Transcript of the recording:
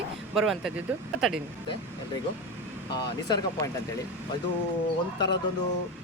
ಬರುವಂಥದ್ದು. ಮಾತಾಡಿ. ಎಲ್ರಿಗೂ ನಿಸರ್ಗ ಪಾಯಿಂಟ್ ಅಂತೇಳಿ ಇದು ಒಂಥರದೊಂದು.